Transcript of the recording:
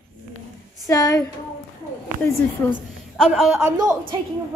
So, those are the floors. I'm not taking a